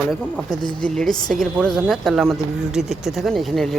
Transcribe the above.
আলাইকুম। আপনাদের যদি লেডিস সাইকেল প্রয়োজন হয় তাহলে আমাদের ভিডিওটি দেখতে থাকেন। এখানে।